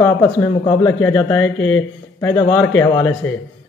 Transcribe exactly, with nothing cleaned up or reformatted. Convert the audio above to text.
आपस में मुकाबला किया जाता है कि पैदावार के हवाले से।